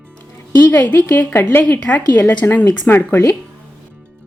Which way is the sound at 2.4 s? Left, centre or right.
Left.